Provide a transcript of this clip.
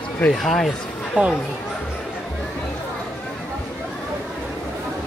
It's pretty high as hell.